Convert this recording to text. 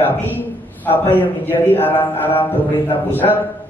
Apa yang menjadi arahan-arahan pemerintah pusat.